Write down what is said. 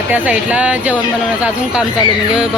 त्या साईडला जेवण बनवण्याचं अजून काम चालू आहे. म्हणजे.